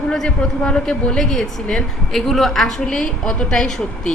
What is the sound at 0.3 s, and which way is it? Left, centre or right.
Speech, centre.